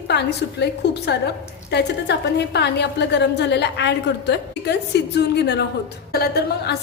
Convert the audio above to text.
पाणी सुटलंय खूप सारं, त्याच्यातच आपण हे पाणी आपलं गरम झालेलं ॲड करतोय. चिकन शिजवून घेणार आहोत. चला तर मग.